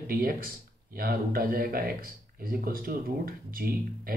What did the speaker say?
Dx, यहाँ root आ जाएगा x is equals to root g।